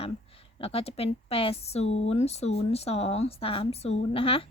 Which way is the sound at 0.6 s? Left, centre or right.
Left.